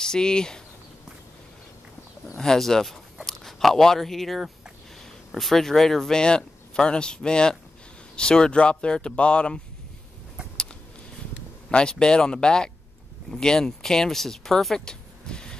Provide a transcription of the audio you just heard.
AC, has a hot water heater, refrigerator vent, furnace vent, sewer drop there at the bottom. Nice bed on the back. Again, canvas is perfect.